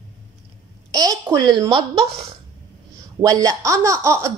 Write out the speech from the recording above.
آكل المطبخ ولا أنا أقدر.